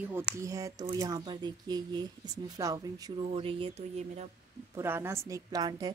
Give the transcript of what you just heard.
होती है। तो यहाँ पर देखिए ये इसमें फ्लावरिंग शुरू हो रही है। तो ये मेरा पुराना स्नेक प्लांट है।